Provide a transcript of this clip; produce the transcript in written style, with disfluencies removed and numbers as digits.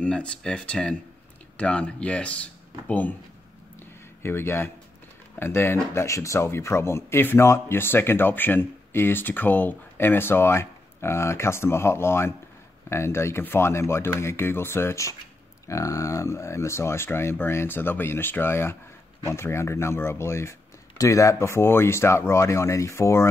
And that's F10. Done. Yes. Boom. Here we go. And then that should solve your problem. If not, your second option is to call MSI customer hotline, and you can find them by doing a Google search. MSI Australian brand, so they'll be in Australia, 1300 number, I believe. Do that before you start writing on any forum.